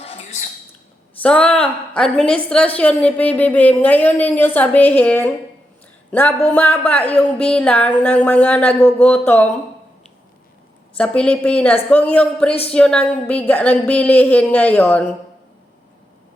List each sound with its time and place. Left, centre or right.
0.0 s a sound: left
1.2 s a woman's voice: centre
10.9 s a woman's voice: centre